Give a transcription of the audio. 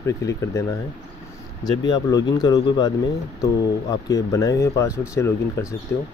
पर क्लिक कर देना है। जब भी आप लॉगिन करोगे बाद में तो आपके बनाए हुए पासवर्ड से लॉगिन कर सकते हो।